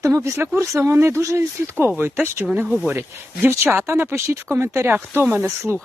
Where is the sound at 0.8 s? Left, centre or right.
Right.